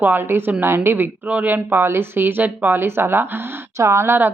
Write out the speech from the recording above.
Qualities ఉన్నాయండి. Victorian polish, CZ polish అలా చాలా.